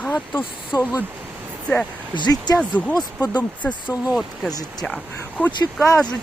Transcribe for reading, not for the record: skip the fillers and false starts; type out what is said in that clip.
Це життя з Господом, це солодке життя. Хоч і кажуть,